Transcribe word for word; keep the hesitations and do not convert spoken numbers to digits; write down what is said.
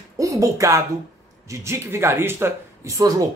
Um bocado de Dick Vigarista e suas loucuras.